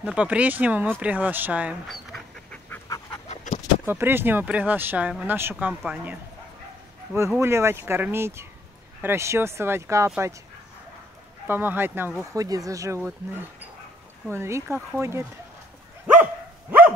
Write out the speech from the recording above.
Но по-прежнему мы приглашаем. По-прежнему приглашаем в нашу компанию. Выгуливать, кормить, расчесывать, капать. Помогать нам в уходе за животными. Вон Вика ходит.